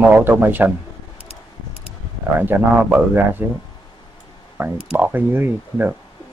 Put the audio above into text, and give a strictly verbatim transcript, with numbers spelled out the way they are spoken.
Automation, bạn cho nó bự ra xíu, bạn bỏ cái dưới đi cũng được.